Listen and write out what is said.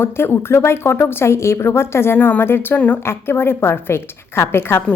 মধ্যে উঠলো বাই কটক যাই, এই প্রবাদটা যেন আমাদের জন্য একেবারে পারফেক্ট। খাপে খাপ।